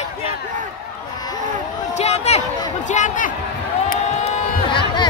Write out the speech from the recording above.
Bơ̆n jan deh, bơ̆n jan deh.